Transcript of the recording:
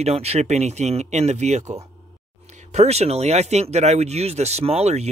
You don't trip anything in the vehicle. Personally, I think that I would use the smaller